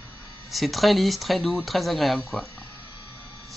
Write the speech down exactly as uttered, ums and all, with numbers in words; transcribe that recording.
C'est très lisse, très doux, très agréable quoi.